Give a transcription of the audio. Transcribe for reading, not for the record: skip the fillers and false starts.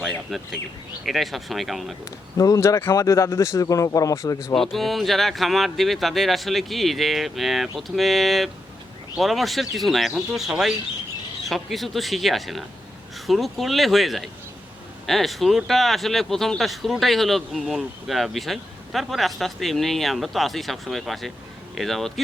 পাই আপনার থেকে, এটাই সবসময় কামনা করি। নতুন যারা খামার দেবে তাদের উদ্দেশ্যে যদি কোনো পরামর্শ বা কিছু বলার থাকে? নতুন যারা খামার দেবে তাদের আসলে কি যে প্রথমে পরামর্শের কিছু না, এখন তো সবাই সব কিছু তো শিখে আসে না, শুরু করলে হয়ে যায়। হ্যাঁ, শুরুটা আসলে প্রথমটা শুরুটাই হলো মূল বিষয়। তারপরে আস্তে আস্তে এমনিই আমরা তো আসি সবসময় পাশে, এ যাবৎ।